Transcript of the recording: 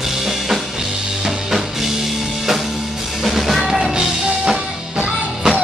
I remember that night.